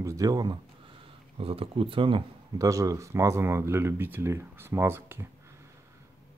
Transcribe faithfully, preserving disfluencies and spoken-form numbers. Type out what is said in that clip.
Сделано за такую цену, даже смазано для любителей смазки.